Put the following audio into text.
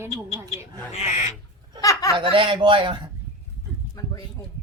เห็นหุงค่ะเด็ก อยากจะได้ไอ้บอย มันบ่เห็นหุ่ง